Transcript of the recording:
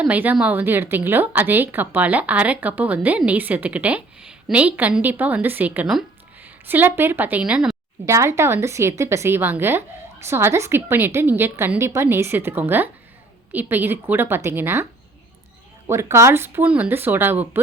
மைதா மாவு வந்து எடுத்தீங்களோ அதே கப்பால் அரை கப்பு வந்து நெய் சேர்த்துக்கிட்டேன். நெய் கண்டிப்பாக வந்து சேர்க்கணும். சில பேர் பார்த்திங்கன்னா நம்ம டால்ட்டா வந்து சேர்த்து பிசைவாங்க. ஸோ அதை ஸ்கிப் பண்ணிவிட்டு நீங்கள் கண்டிப்பாக நெய் சேர்த்துக்கோங்க. இப்போ இது கூட பார்த்திங்கன்னா ஒரு 1/4 ஸ்பூன் வந்து சோடா உப்பு.